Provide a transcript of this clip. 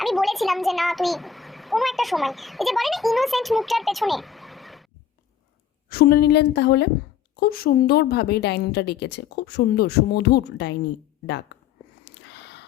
আমি বলেছিলাম যে না, তুই কোনো একটা সময়, এই যে বলে না ইনোসেন্ট মুখটার পেছনে। শুনে নিলেন তাহলে, খুব সুন্দরভাবে ডাইনিটা ডেকেছে, খুব সুন্দর সুমধুর ডাইনি ডাক।